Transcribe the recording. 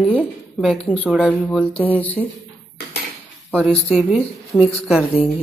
Baking soda भी बोलते हैं इसे, और इसे भी मिक्स कर देंगे।